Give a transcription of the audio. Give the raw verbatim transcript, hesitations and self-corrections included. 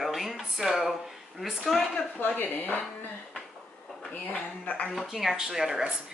Going, so I'm just going to plug it in, and I'm looking actually at a recipe.